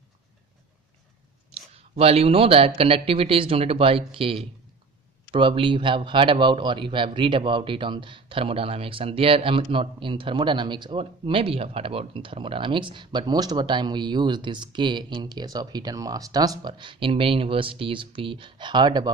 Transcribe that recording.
Well, you know that conductivity is denoted by K. Probably you have heard about or you have read about it on thermodynamics, and there I'm not in thermodynamics, or maybe you have heard about in thermodynamics, but most of the time we use this K in case of heat and mass transfer. In many universities we heard about.